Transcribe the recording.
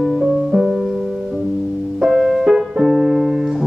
(no speech)